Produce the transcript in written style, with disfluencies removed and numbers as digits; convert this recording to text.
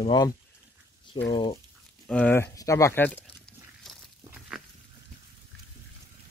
On. So stand back, Ed.